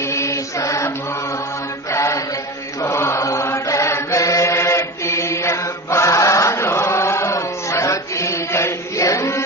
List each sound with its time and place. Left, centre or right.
0.0 s chant: left
1.9 s mantra: left
2.8 s chant: left